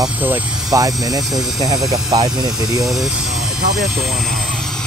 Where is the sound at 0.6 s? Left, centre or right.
Right.